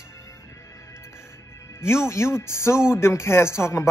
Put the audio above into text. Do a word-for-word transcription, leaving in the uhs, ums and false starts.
You, you sued them cats talking about.